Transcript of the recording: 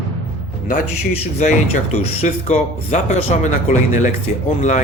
Na dzisiejszych zajęciach to już wszystko. Zapraszamy na kolejne lekcje online.